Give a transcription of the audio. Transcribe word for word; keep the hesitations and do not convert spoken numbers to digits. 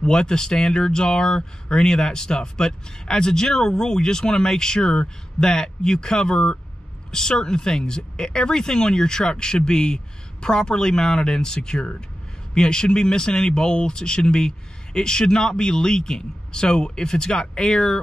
what the standards are or any of that stuff. But as a general rule, you just wanna make sure that you cover certain things. Everything on your truck should be properly mounted and secured. You know, it shouldn't be missing any bolts. It shouldn't be, it should not be leaking. So if it's got air